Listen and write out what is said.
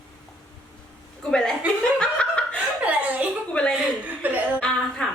กูเป็นอะไร เป็นอะไรเอ่ย กูเป็นอะไรหนึ่ง เป็นอะไรเอ่ย อ่ะถาม